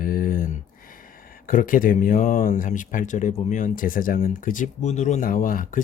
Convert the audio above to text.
그렇게 되면 38절에 보면 제사장은 그 집 문으로 나와 그